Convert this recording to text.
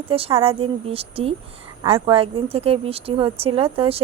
তো সারাদিন বৃষ্টি, আর কয়েকদিন থেকে বৃষ্টি হচ্ছিল, তো।